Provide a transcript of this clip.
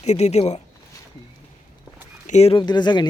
ते ते ते बा ते रोप दिलं सगळ्यांनी.